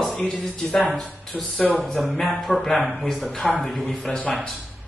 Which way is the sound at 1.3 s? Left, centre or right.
Left.